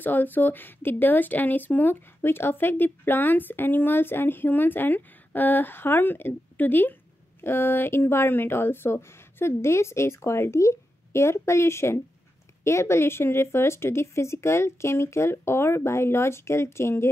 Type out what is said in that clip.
Also the dust and smoke which affect the plants, animals and humans and harm to the environment also. So this is called the air pollution. Air pollution refers to the physical, chemical or biological changes.